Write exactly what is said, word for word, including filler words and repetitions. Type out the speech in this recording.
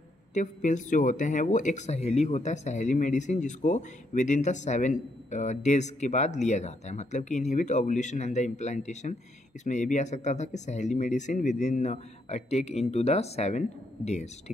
Pills जो होते हैं वो एक सहेली होता है, सहेली मेडिसिन, जिसको with in the seven days के बाद लिया जाता है, मतलब कि inhibit ovulation and the implantation. इसमें यह भी आ सकता था कि सहेली medicine within take into the seven days, ठीक।